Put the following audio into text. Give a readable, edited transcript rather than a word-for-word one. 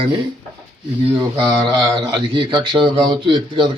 కానీ ఇది ఒక రాజకీయ కక్ష కావచ్చు, వ్యక్తిగత.